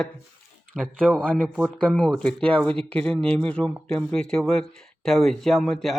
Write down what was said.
चव आणि पोत कमी होतो. त्याऐवजी खीर नेहमी रूम टेम्परेचरवर ठेवावी, ज्यामुळे ते.